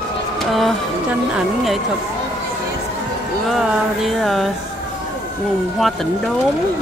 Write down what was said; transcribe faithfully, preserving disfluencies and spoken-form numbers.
À, tranh ảnh nghệ thuật của đây là vùng Hoa Tịnh Đốn.